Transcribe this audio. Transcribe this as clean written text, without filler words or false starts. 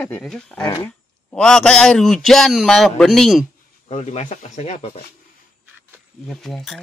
Itu airnya. Wah, kayak air hujan, malah bening. Kalau dimasak rasanya apa, Pak? Ya biasa.